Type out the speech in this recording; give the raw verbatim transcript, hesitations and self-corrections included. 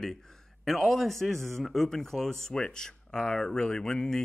And all this is is an open-close switch, uh, really. When the